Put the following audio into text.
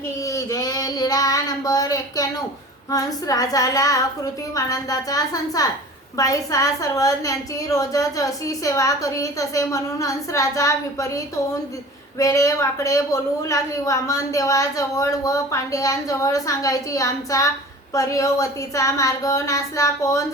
की जय. लीळा नंबर 91. हंस राजाला अकृत्रिम आनंदाचा संसार. बाईसा सर्वज्ञांची रोजच अशी सेवा करीत असे, म्हणून हंसराजा विपरीत होऊन वेडे वाकडे बोलू लागली. वामन देवाजवळ व पांड्यांजवळ सांगायची, आमचा पर्यवतीचा मार्ग नासला. कोण?